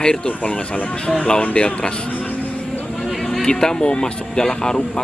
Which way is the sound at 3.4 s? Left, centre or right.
Centre.